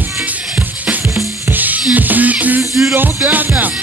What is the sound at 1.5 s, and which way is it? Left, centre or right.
Music, right.